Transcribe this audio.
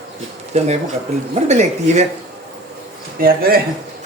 จังไดมันก็เป็นมันเป็นเลขตีไหม แตกเลย